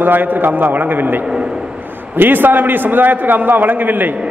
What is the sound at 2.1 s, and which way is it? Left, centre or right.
A man's voice, right.